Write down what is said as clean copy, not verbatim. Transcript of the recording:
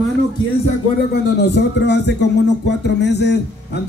Hermano, ¿quién se acuerda cuando nosotros hace como unos 4 meses anduvimos?